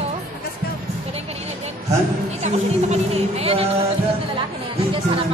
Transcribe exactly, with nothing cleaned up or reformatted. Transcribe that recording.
Naka-scout. Ito na yung kanina dyan. Kita ko siya dito kanina eh. Ayan, ang nakatalikod na lalaki na yan. Nandiyan sa harapan.